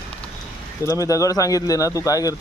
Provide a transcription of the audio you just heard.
तुला मी दगड सांगितले ना, तू काय करते?